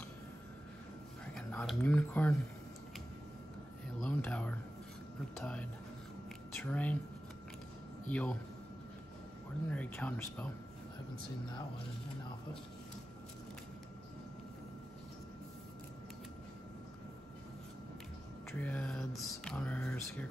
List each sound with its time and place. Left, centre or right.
1.3 s speech: centre
4.0 s a sound: centre
5.4 s speech: centre
8.1 s speech: centre
9.7 s speech: centre
18.5 s speech: centre